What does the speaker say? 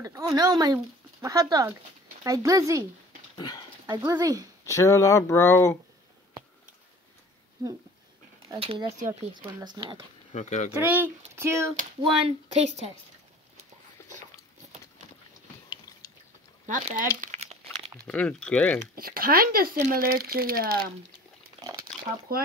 Oh no, my hot dog. My glizzy. My glizzy. Chill out, bro. Okay, that's your piece one. That's not okay. Okay. 3, 2, 1, taste test. Not bad. It's good. It's kind of similar to the popcorn.